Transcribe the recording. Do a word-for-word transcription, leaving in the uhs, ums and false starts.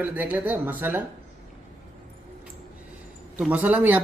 पहले देख लेते हैं मसाला। तो मसाला में यहाँ।